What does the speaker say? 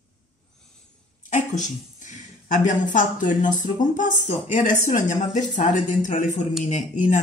Eccoci, abbiamo fatto il nostro composto e adesso lo andiamo a versare dentro alle formine in